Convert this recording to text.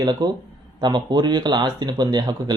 తమ పూర్వీకుల ఆస్తిని పొందే హక్కు.